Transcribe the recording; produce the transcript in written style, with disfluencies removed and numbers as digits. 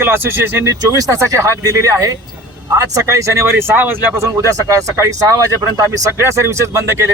असोसिएशननी 24 तासाची हाक दिलेली आहे. आज सकाळी शनिवारी 6 वाजल्यापासून उद्या सकाळी 6 वाजेपर्यंत आम्ही सगळ्या सर्व्हिसेस बंद केलेल्या.